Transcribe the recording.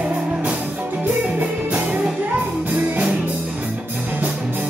To keep me in a daydream.